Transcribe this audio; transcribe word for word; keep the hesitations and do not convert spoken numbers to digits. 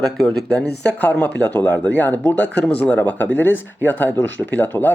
Gördükleriniz ise karma platolardır. Yani burada kırmızılara bakabiliriz. Yatay duruşlu platolar.